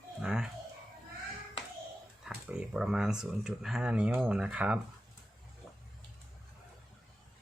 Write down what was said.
นะ ถักไปอีกประมาณ 0.5 นิ้วนะครับ